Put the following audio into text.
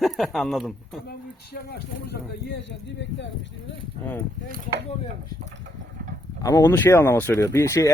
Anladım. Ben bu çiçek açtı olacak da yiyeceğim diye beklermiş dibine. Evet. En sonunda o vermiş. Ama onu şey anlama söylüyor. Bir şey.